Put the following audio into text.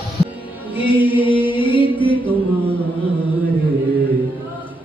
गीत तुम्हारे।